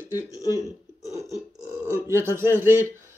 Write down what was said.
Ja, dann schönes Lied.